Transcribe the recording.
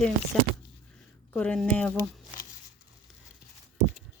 Дивимося кореневу.